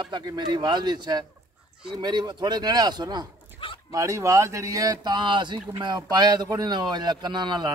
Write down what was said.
تاکہ میری آواز بھی اچھا ہے، کیونکہ میری تھوڑے نیڑے آسو نا، ماڑی آواز جڑی ہے تاں آسی کہ میں پایا تو کوئی نہ، او جڑا کناں نال۔